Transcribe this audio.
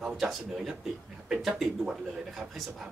เราจะเสนอญัตตินะครับเป็นญัตติด่วนเลยนะครับให้สภา